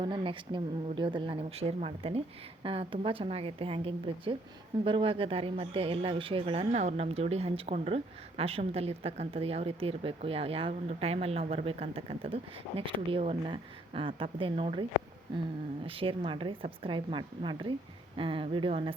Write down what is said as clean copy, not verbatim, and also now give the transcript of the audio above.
Next ನಿಮ್ಮ ವಿಡಿಯೋದಲ್ಲಿ ನಾನು ನಿಮ್ಗೆ ಶೇರ್ ಮಾಡ್ತೇನೆ. ತುಂಬ ಚೆನ್ನಾಗೈತೆ ಹ್ಯಾಂಗಿಂಗ್ ಬ್ರಿಡ್ಜ್. ಬರುವಾಗ ದಾರಿ ಮಧ್ಯೆ ಎಲ್ಲ ವಿಷಯಗಳನ್ನು ಅವ್ರು ನಮ್ಮ ಜೋಡಿ ಹಂಚ್ಕೊಂಡ್ರು. ಆಶ್ರಮದಲ್ಲಿರ್ತಕ್ಕಂಥದ್ದು ಯಾವ ರೀತಿ ಇರಬೇಕು, ಯಾವ ಯಾವ ಒಂದು ಟೈಮಲ್ಲಿ ನಾವು ಬರ್ಬೇಕಂತಕ್ಕಂಥದ್ದು. ನೆಕ್ಸ್ಟ್ ವಿಡಿಯೋವನ್ನು ತಪ್ಪದೆ ನೋಡಿರಿ, ಶೇರ್ ಮಾಡಿರಿ, ಸಬ್ಸ್ಕ್ರೈಬ್ ಮಾಡಿರಿ ವಿಡಿಯೋವನ್ನು.